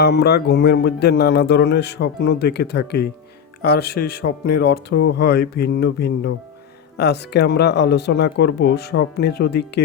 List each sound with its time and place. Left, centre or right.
0.0 s speech: left